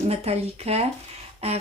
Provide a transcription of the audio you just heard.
Metallikę.